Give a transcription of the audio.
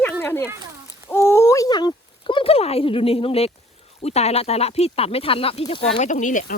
ยังเนี่ย โอ้ยยังก็มันก็ลายเถอะดูนี่น้องเล็ก อุ้ยตายละตายละพี่ตัดไม่ทันละพี่จะกองไว้ตรงนี้แหละเอา